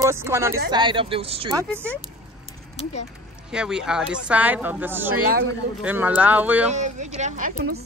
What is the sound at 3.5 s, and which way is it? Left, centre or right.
Speech, centre.